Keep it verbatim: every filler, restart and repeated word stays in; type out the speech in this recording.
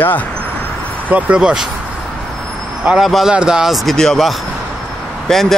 Ya köprü boş. Arabalar da az gidiyor bak. Ben de.